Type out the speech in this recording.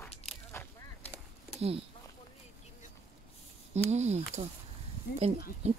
ตัว เป็น